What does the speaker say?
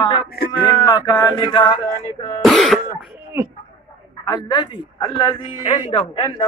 من مقامك الذي عنده.